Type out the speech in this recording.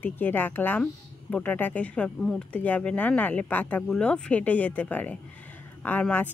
দিকে রাখলাম। বোটাটাকে সব মুড়তে যাবে না, নাহলে পাতাগুলো ফেটে যেতে পারে। আর মাছ।